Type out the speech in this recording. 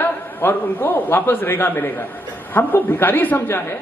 और उनको वापस रेगा मिलेगा। हमको भिखारी समझा है।